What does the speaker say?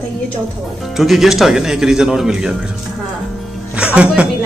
ये चौथा वाला, क्योंकि गेस्ट आ गया ना, एक रीजन और मिल गया फिर। हाँ।